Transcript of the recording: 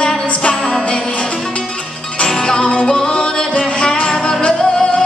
That inspired them. They all wanted to have a love.